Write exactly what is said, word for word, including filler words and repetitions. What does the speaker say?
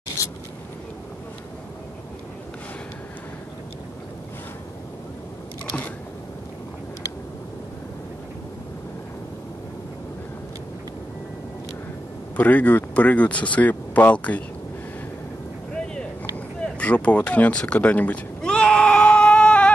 Прыгают, прыгают со своей палкой. В жопу воткнется когда-нибудь.